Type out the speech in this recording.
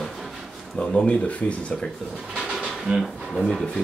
Now, normally the face is affected. Normally the face.